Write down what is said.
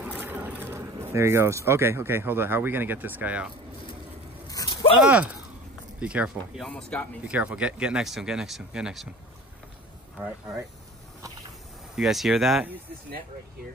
There he goes. Okay, okay, hold on. How are we going to get this guy out? Ah! Be careful. He almost got me. Be careful. Get next to him. Get next to him. Get next to him. All right, all right. You guys hear that? I use this net right here.